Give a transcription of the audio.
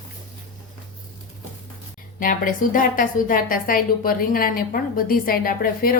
ને આપણે સુધારતા સુધારતા સાઈડ ઉપર રીંગણાને પણ બધી સાઈડ આપણે ફેરવ.